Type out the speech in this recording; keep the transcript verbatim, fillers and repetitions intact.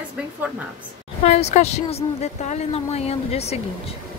Bem formados. Aí os cachinhos no detalhe na manhã do dia seguinte.